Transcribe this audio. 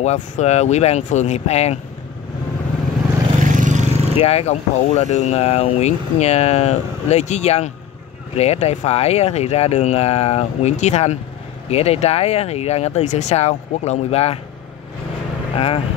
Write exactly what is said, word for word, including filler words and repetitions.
Qua Ủy ban phường Hiệp An. Ra cái cổng phụ là đường Nguyễn Lê Chí Dân, rẽ tay phải thì ra đường Nguyễn Chí Thanh, rẽ tay trái thì ra ngã tư Sở Sao, quốc lộ mười ba. À.